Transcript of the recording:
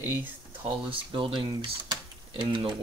Eighth tallest buildings in the